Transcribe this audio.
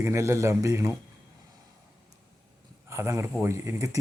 സിഗ്നലെല്ലാം വീണു. അതങ്ങോട്ട് പോയി. എനിക്ക്.